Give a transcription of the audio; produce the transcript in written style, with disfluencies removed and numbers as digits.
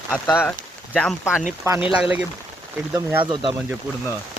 आता जाम पाणी पाणी लागलं की एकदम ह्याच होता म्हणजे पूर्ण.